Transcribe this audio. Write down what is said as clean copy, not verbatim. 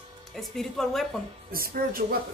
Spiritual weapon. Spiritual weapon.